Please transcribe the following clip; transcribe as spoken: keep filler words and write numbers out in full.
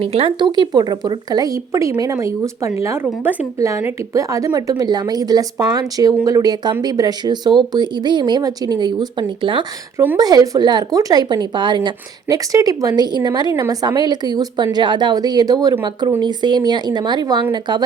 பண்ணிக்கலாம். தூக்கி போடுற பொருட்களை இப்படியுமே நம்ம யூஸ் பண்ணலாம். ரொம்ப சிம்பிளான டிப்பு. அது மட்டும் இல்லாமல் இதில் ஸ்பாஞ்சு, உங்களுடைய கம்பி ப்ரஷ்ஷு, சோப்பு இதையுமே வச்சு நீங்கள் யூஸ் பண்ணிக்கலாம். ரொம்ப ஹெல்ப்ஃபுல்லாக இருக்கும். ட்ரை பண்ணி பாருங்கள். நெக்ஸ்ட் டிப் வந்து இந்த மாதிரி நம்ம சமையலுக்கு யூஸ் பண்ணுற, அதாவது ஏதோ ஒரு மக்ரூனி, சேமியா இந்த மாதிரி வாங்கின கவர்.